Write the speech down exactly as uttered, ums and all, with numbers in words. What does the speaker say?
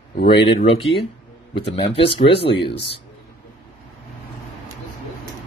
Rated rookie with the Memphis Grizzlies.